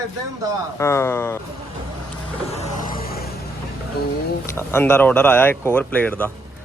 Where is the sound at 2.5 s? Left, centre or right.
Left.